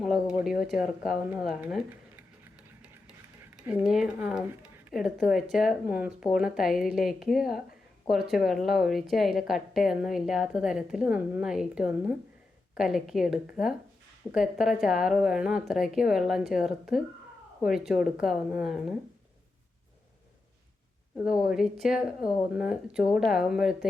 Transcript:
മുളക് പൊടിയോ ചേർക്കാവുന്നതാണ്. ഇനി എടുത്തു വെച്ച 3 സ്പൂണ് തൈരിലേക്ക് കുറച്ച് വെള്ളം ഒഴിച്ച് അതിൽ കട്ടയൊന്നും ഇല്ലാത്ത തരത്തിൽ നന്നായിട്ടൊന്ന് കലക്കിയെടുക്കുക. നമുക്ക് എത്ര ചാറ് വേണോ അത്രയ്ക്ക് വെള്ളം ചേർത്ത് ഒഴിച്ചു കൊടുക്കാവുന്നതാണ്. ഇത് ഒഴിച്ച് ഒന്ന് ചൂടാകുമ്പോഴത്തേക്ക്.